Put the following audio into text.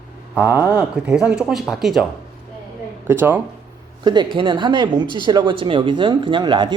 아, 그 대상이 조금씩 바뀌죠? 네. 그쵸? 근데 걔는 하나의 몸짓이라고 했지만 여기는 그냥 라디오.